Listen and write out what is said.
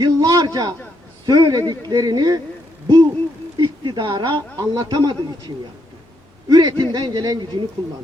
Yıllarca söylediklerini bu iktidara anlatamadığı için yaptı. Üretimden gelen gücünü kullandı.